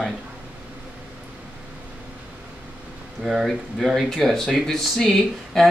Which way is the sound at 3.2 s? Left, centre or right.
Centre.